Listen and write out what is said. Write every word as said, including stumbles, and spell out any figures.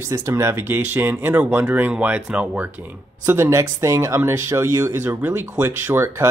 System navigation and are wondering why it's not working. So the next thing I'm gonna show you is a really quick shortcut.